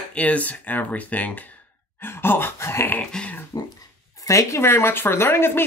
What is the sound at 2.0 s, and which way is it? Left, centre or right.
Speech, left.